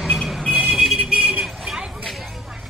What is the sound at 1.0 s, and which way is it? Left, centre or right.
Vehicle, right.